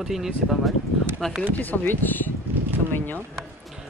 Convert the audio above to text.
Protéiné, c'est pas mal. On a fait nos petits sandwichs, comme.